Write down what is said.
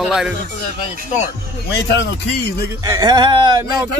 Light it. That thing start. We ain't turning no keys, nigga. No.